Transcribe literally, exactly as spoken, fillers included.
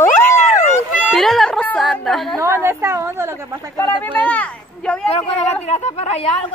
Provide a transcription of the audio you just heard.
Mira la Rosana. No, no está hondo, lo que pasa es que no Para mí me da. Yo vi Pero cuando la tiraste para allá.